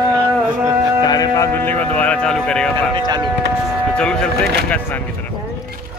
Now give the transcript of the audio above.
सारे पाप धुलने के बाद दोबारा चालू करेगा पाप। चालू। तो चलो चलते हैं गंगा स्नान की तरफ।